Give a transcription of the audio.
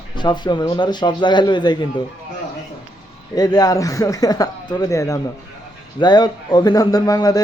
সবসময় ওনারা সব জায়গায় লয়ে যায় কিন্তু। এই যে আর তোরে দিয়ে দাম না। যাই হোক, অভিনন্দন বাংলাদেশ।